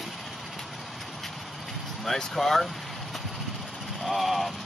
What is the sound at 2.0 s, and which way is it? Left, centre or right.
Speech, centre.